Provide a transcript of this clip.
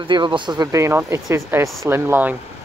The other buses we've been on, it is a slimline.